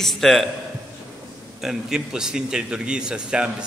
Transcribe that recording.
Există în timpul Sfintei Liturghii să stea în